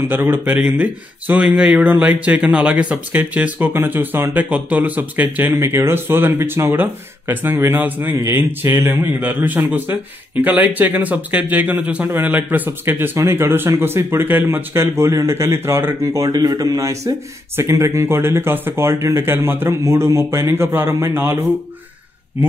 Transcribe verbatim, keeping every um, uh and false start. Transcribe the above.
ధర కూడా పెరిగింది. సో ఇంకా ఈ వీడియోని లైక్ చేయకుండా అలాగే సబ్స్క్రైబ్ చేసుకోకుండా చూస్తా ఉంటే కొత్త వాళ్ళు సబ్స్క్రైబ్ చేయండి. మీకు ఈ వీడియో సోది అనిపించినా కూడా ఖచ్చితంగా వినాల్సిందే, ఇంకేం చేయలేము. ఇంక ధరల విషయానికి వస్తే ఇంకా లైక్ చేయకుండా సబ్స్క్రైబ్ చేయకుండా చూస్తుంటే వెంటనే like plus subscribe చేసుకోండి. ఇంకా విషయానికి వస్తే ఇప్పటికాయలు, మచ్చికాయలు, గోలీ ఉండకాయలు, థర్డ్ రకం క్వాలిటీలు, vitamin nice second రకం క్వాలిటీలు, కాస్త క్వాలిటీ ఉండకాయలు మాత్రం మూడు ముప్పై ఇంకా ప్రారంభమై నాలుగు.